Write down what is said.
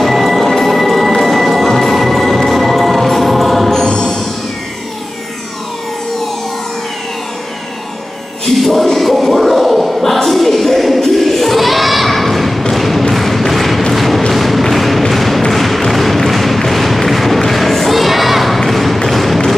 人に心、街に元気。